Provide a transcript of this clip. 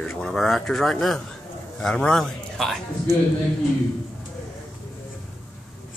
Here's one of our actors right now, Adam Riley. Hi. It's good, thank you.